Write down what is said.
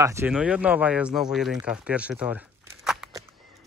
No i od nowa jest znowu jedynka, pierwszy tor.